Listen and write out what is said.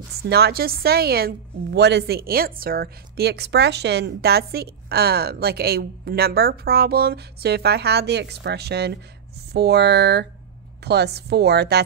It's not just saying what is the answer. The expression, that's the like a number problem. So if I had the expression 4 plus 4, that's